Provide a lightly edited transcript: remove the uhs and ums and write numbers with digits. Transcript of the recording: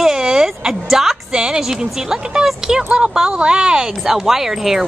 Is a dachshund, as you can see. Look at those cute little bow legs. A wired hair.